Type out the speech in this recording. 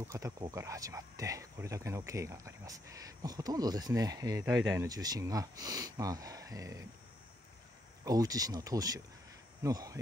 片公から始まってこれだけの経緯があります。ほとんどですね、代々の重臣が、大内氏の当主の、